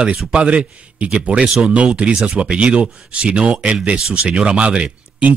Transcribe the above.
De su padre y que por eso no utiliza su apellido, sino el de su señora madre.